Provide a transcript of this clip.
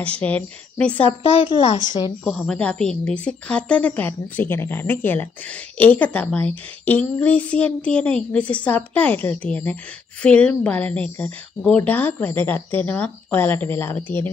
ආශ්‍රයෙන්, මේ සබ්ටයිටල් ආශ්‍රයෙන් කොහොමද අපි ඉංග්‍රීසි කතන පැටර්න්ස් ඉගෙන ගන්න කියලා. ඒක තමයි ඉංග්‍රීසියෙන් තියෙන, ඉංග්‍රීසි සබ්ටයිටල් තියෙන ෆිල්ම් බලන එක ගොඩාක් වැදගත් වෙනවා. ඔයාලට වෙලාව තියෙන.